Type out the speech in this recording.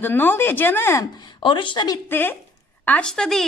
Ne oluyor canım? Oruç da bitti. Aç da değil.